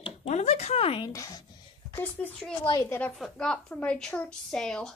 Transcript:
One of a kind Christmas tree light that I forgot from my church sale.